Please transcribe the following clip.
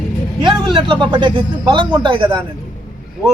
ఏనుగులు ఎట్లా పట్టేకి బలంగా ఉంటాయి కదా అని.